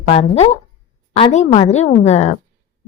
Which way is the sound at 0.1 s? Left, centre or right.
Left.